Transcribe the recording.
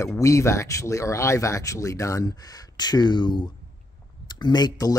We've actually, or I've actually done to make the